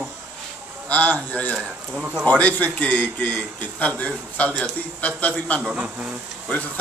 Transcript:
Ah, ya. Por eso es que sale así, está filmando, ¿no? Por eso.